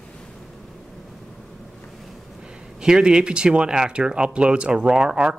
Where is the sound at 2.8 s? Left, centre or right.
Centre.